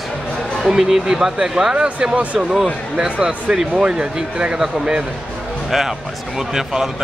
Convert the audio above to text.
O menino de Ibateguara se emocionou nessa cerimônia de entrega da comenda. É, rapaz, como eu tinha falado.